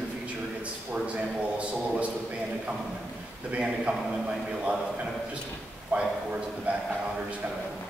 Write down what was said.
Feature, it's, for example, a soloist with band accompaniment. The band accompaniment might be a lot of kind of just quiet chords in the background or just kind of